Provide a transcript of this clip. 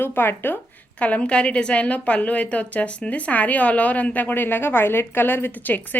పాటు కలంకారీ డిజైన్లో పళ్ళు అయితే వచ్చేస్తుంది. శారీ ఆల్ ఓవర్ అంతా కూడా ఇలాగ violet colour with checks.